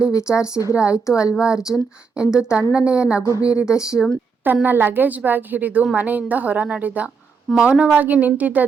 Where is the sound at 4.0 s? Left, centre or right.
Centre.